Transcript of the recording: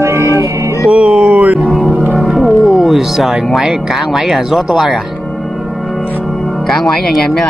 Ôi. Ôi giời, ngoáy cá ngoáy à, gió to à. Cá ngoáy nha anh em nhé.